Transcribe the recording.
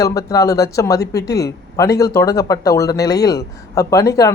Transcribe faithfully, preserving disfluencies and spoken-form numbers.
ஐம்பத்தி நாலு லட்சம் மதிப்பீட்டில் பணிகள் தொடங்கப்பட்ட உள்ள நிலையில் அப்பணிக்கான.